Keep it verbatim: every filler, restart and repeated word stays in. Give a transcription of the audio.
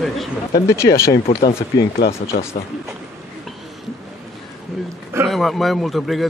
Dar de ce e așa important să fie în clasa aceasta? Mai, mai, mai multă pregătire.